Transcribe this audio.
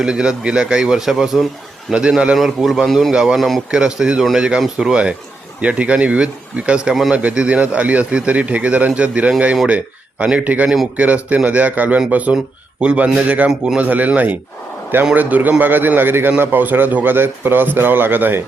जिल्ह्यात गेल्या काही वर्षापासून नदी नाल्यांवर पूल बांधून गावांना मुख्य रस्त्याशी जोडण्याचे काम सुरू आहे. या ठिकाणी विविध विकास कामांना गती देण्यात आली असली तरी ठेकेदारांच्या दिरंगाईमुळे अनेक ठिकाणी मुख्य रस्ते, नद्या, कालव्यांपासून पूल बांधण्याचे काम पूर्ण झालेले नाही. त्यामुळे दुर्गम भागातील नागरिकांना पावसाळ्यात धोकादायक प्रवास करावा लागत आहे.